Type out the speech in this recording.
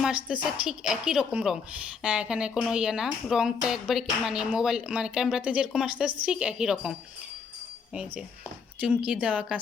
আসতেছে ঠিক একই রকম রং, এখানে কোনো ইয়ে না, রংটা একবারে মানে মোবাইল মানে ক্যামেরাতে যেরকম আসতেছে ঠিক একই রকম। এই যে চুমকি দেওয়া কাজ।